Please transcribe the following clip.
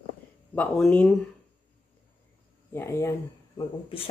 Baunin. Yeah, ayan. Mag-umpisa.